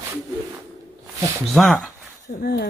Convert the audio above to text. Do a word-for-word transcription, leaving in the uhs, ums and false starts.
What was that? I don't know.